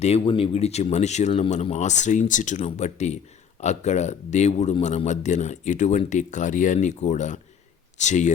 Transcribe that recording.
దేవుని విడిచి మనుషులను మనం ఆశ్రయించుటను బట్టి అక్కడ దేవుడు మన మధ్యన ఎటువంటి కార్యాన్ని కూడా.